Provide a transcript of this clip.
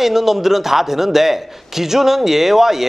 있는 놈들은 다 되는데 기준은 얘와 얘.